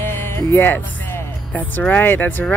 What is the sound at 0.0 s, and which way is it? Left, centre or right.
Music, left.